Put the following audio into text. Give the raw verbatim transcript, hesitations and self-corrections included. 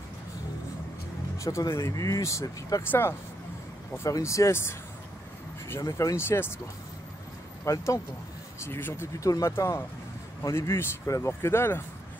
J'entendais les bus, et puis pas que ça. Pour faire une sieste, je vais jamais faire une sieste, quoi. Pas le temps, quoi. Si je vais chanter plutôt le matin dans les bus, ils collaborent que dalle.